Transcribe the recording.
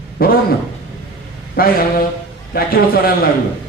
बरोबर ना? काय झालं? टाकीवर चढायला लागलं.